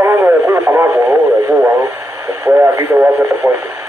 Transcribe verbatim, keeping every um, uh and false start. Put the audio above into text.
Hablando de Cuba, Marco, ¿no? De Cuba, ¿no? Después aquí te voy a hacer el cuento.